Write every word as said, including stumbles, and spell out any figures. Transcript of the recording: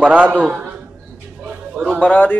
Barado. Puro barado.